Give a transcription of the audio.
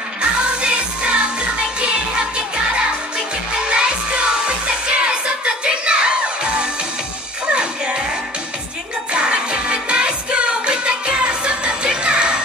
All this time 꿈의 길 함께 걸어. We keep it nice cool with the girls of the dream now. Come on girl, it's dream time. We keep it nice cool with the girls of the dream now.